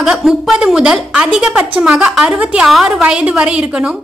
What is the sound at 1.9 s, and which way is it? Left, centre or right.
Speech, centre.